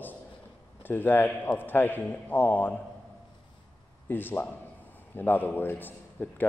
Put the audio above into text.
to that of taking on Islam. In other words, it